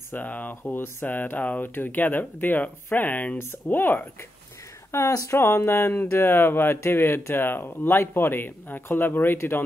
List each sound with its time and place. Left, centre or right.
0.1 s speech: left
5.1 s speech: left